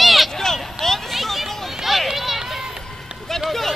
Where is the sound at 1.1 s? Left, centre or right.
Centre.